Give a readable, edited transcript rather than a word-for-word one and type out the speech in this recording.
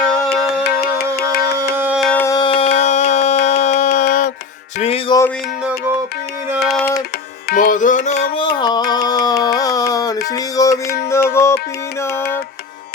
Shri Govinda Gopinath Madan Mohan, Shri Govinda Gopinath.